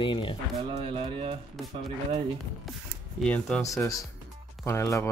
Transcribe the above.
Línea. Sacarla del área de fábrica de allí y entonces ponerla por